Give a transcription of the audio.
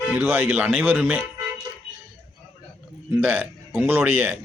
நிர்வாகிகள் அனைவருமே இந்த உங்களுடைய.